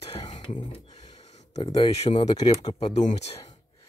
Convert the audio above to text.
Ну, тогда еще надо крепко подумать.